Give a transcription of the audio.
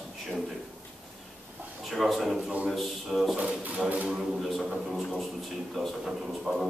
შემდეგ. შეგახსენებთ, რომ ეს საკითხი დარეგულირებულია საქართველოს კონსტიტუციით და საქართველოს პარლამენტის.